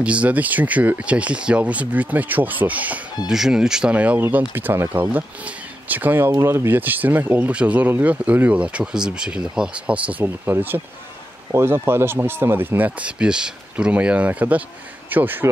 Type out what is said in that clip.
Gizledik çünkü keklik yavrusu büyütmek çok zor. Düşünün 3 tane yavrudan bir tane kaldı. Çıkan yavruları bir yetiştirmek oldukça zor oluyor. Ölüyorlar çok hızlı bir şekilde hassas oldukları için. O yüzden paylaşmak istemedik net bir duruma gelene kadar. Çok şükür.